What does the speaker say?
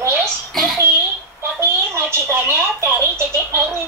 Terus tapi majikannya cari CC baru.